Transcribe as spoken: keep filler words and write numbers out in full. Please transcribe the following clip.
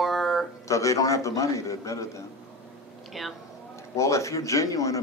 So they don't have the money to admit it then. Yeah. Well, if you're genuine.